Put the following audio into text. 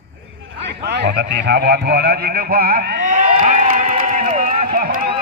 พอตตีถาวรทัวร์แล้วยิงด้วยขวาเข้าประตูตีเสมอ2